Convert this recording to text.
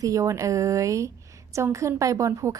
สิโยนเอ๋ย จงขึ้นไปบนภู